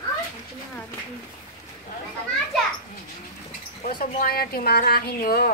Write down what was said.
Kok semuanya dimarahin yo?